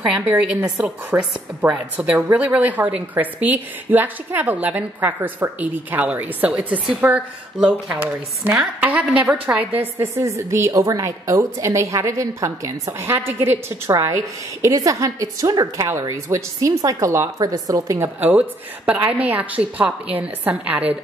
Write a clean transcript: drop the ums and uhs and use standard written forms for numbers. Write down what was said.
Cranberry in this little crisp bread. So they're really, really hard and crispy. You actually can have 11 crackers for 80 calories. So it's a super low calorie snack. I have never tried this. This is the overnight oats, and they had it in pumpkin. So I had to get it to try. It is it's 200 calories, which seems like a lot for this little thing of oats, but I may actually pop in some added